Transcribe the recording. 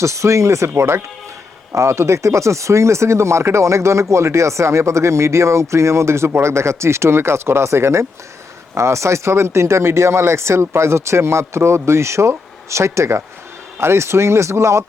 সুইংলেসের product. তো দেখতে পাচ্ছেন সুইংলেসের কিন্তু মার্কেটে অনেক ধরনের কোয়ালিটি আছে। আমি আপনাদেরকে মিডিয়াম এবং প্রিমিয়াম মধ্যে কিছু প্রোডাক্ট দেখাচ্ছি। স্টোনের কাজ করা আছে এখানে। সাইজ পাবেন তিনটা, মিডিয়াম আর এক্সেল। প্রাইস হচ্ছে মাত্র 260 টাকা। আর এই সুইংলেসগুলো আমার